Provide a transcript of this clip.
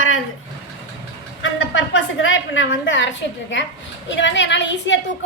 வராது. அந்த பர்பஸுக்கு தான் இப்போ நான் வந்து அரைச்சிட்ருக்கேன். இது வந்து என்னால் ஈஸியாக தூக்க.